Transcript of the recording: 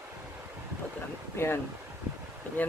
Yan. Ganyan.